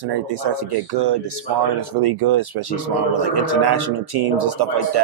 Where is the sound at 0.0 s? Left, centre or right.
Right.